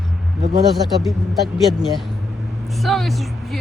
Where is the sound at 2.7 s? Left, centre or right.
Centre.